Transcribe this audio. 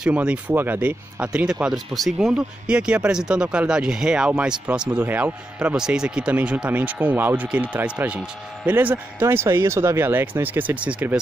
Filmando em Full HD a 30 quadros por segundo e aqui apresentando a qualidade real, mais próxima do real, para vocês aqui também juntamente com o áudio que ele traz pra gente. Beleza? Então é isso aí, eu sou Davi Alex, não esqueça de se inscrever.